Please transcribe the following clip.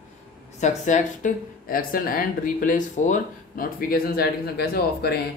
Success action and replace for notification settings हम कैसे of करें।